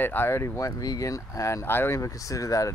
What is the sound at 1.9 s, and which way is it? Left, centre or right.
Speech, left.